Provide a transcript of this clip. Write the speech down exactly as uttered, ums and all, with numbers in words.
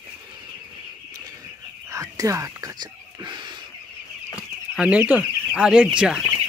হাতে আটকাচ্ছে। আর নেই তো? আরে যা।